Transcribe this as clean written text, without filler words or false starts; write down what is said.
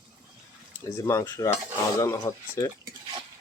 এই যে মাংস আজানো হচ্ছে।